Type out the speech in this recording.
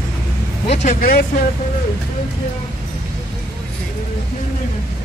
Muchas gracias.